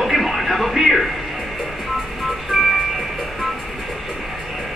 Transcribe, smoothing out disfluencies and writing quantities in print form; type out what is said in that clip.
Pokemon have appeared.